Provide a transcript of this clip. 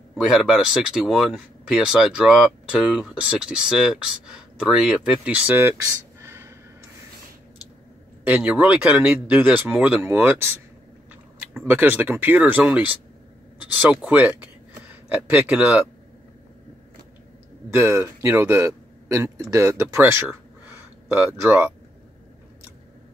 We had about a 61 PSI drop, 2, a 66, 3, a 56. And you really kind of need to do this more than once because the computer is only so quick at picking up the pressure drop.